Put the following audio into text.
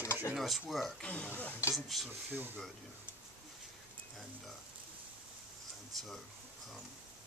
You know, it's work. You know, it doesn't sort of feel good, you know. And so.